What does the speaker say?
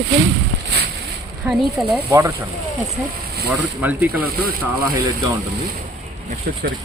Honey colour. Border చూడండి. Yes sir. Border multi colours చాలా highlight గా ఉంటుంది. నెక్స్ట్ వచ్చేసరికి.